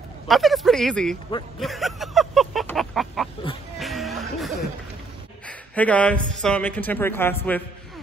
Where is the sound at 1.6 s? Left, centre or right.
Centre.